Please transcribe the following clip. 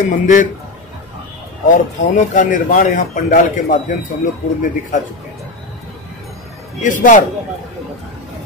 मंदिर और भवनों का निर्माण यहाँ पंडाल के माध्यम से हम लोग पूर्व में दिखा चुके हैं। इस बार।